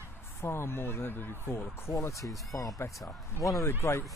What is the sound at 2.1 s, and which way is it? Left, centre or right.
Speech, centre.